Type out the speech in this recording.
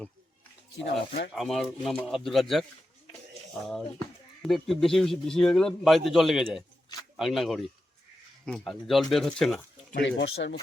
কি নাম আপনার? আমার নাম আব্দুর রাজ্জাক। আর একটু বেশি বেশি বেশি হয়ে গেলে বাড়িতে জল লেগে যায়, আগনা ঘড়ি, আর জল বের হচ্ছে না। মানে বর্ষার মুখে।